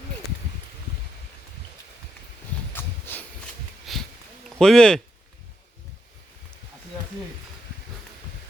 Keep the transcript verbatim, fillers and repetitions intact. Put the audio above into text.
হইবে।